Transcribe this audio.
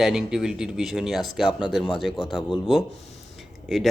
Dining টেবিলটির বিষয় নিয়ে আজকে আপনাদের মাঝে কথা বলবো। এই।